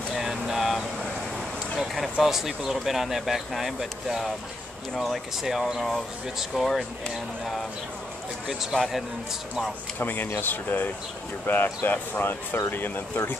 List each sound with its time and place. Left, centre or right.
0.1 s a sound: centre
2.1 s speech: centre
8.7 s a man's voice: left
9.9 s speech: left